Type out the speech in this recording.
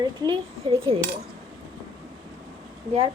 রেখে দেব। দেওয়ার।